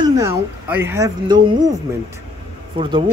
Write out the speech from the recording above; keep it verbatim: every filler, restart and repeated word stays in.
Now I have no movement for the